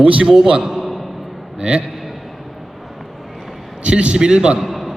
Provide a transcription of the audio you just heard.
55번, 네. 71번.